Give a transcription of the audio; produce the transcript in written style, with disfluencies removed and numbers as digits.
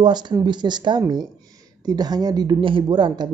Meluaskan bisnis kami tidak hanya di dunia hiburan, tapi.